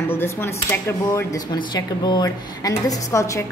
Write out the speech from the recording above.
This one is checkerboard, this one is checkerboard, and this is called